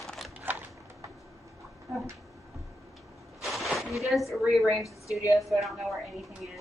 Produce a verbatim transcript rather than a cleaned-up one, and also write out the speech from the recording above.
We just rearranged the studio so I don't know where anything is.